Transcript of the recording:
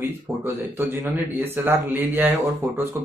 Photos है। तो जिन्होंने DSLR ले लिया है और फोटोज को